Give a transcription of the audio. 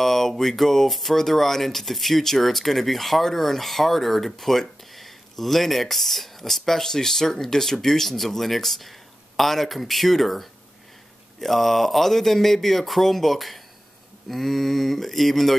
We go further on into the future, it's going to be harder and harder to put Linux, especially certain distributions of Linux, on a computer. Other than maybe a Chromebook, even though